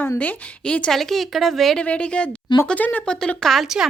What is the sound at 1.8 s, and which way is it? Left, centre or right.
Speech, left.